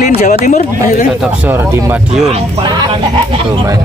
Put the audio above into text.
Jawa Timur. Top Sor di Madiun. Tuh main.